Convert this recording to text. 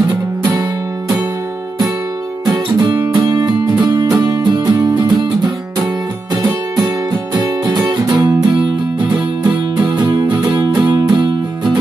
(no speech)